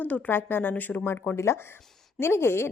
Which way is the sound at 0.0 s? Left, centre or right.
Left.